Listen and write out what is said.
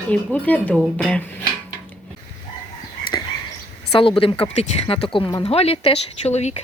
І буде добре. Сало будемо коптити на такому мангалі, теж чоловік.